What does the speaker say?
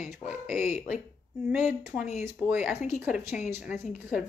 Boy, a like mid-20s boy. I think he could have changed, and I think he could have